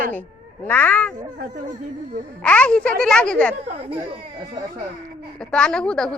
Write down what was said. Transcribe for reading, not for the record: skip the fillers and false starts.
না, এই হিসেবে লাগি যান তো আনে হুদা।